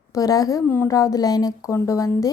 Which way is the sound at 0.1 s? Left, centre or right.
Centre.